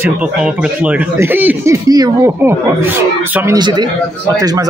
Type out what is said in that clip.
Sempre para ocupar uma prateleira. Bom. Só Mini GT? Ou tens mais?